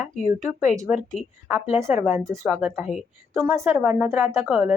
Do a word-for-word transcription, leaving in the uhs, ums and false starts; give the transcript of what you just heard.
YouTube पेजवरती आपल्या सर्वांचं स्वागत आहे. तुम्हा सर्वांना तर आता कळलं.